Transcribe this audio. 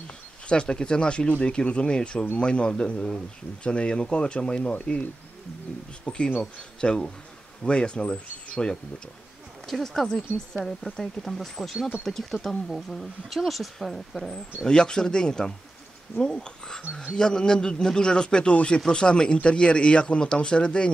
Все ж таки, це наші люди, які розуміють, що майно це не Януковича майно, і спокійно це вияснили, що як і до чого. Чи розказують місцеві про те, які там розкоші? Ну, тобто ті, хто там був, ви чули щось Як всередині там? Ну, я не дуже розпитувався про саме інтер'єр і як воно там всередині.